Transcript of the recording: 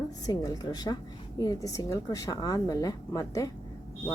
Single crochet. ಈ ರೀತಿ single crochet ಆದಮೇಲೆ ಮತ್ತೆ.